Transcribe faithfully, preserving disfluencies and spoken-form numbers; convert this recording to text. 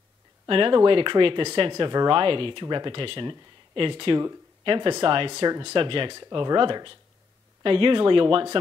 Another way to create this sense of variety through repetition is to emphasize certain subjects over others. Now, usually you'll want some